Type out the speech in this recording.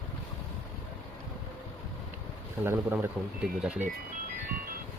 এখানে লাগানোর পর আমরা এখন দেখবো যে আসলে।